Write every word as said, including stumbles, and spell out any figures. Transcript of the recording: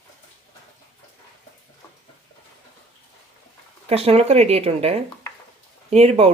കഷ്ണങ്ങളൊക്കെ റെഡി ആയിട്ടുണ്ട്. ഇനി ഒരു ബൗൾ.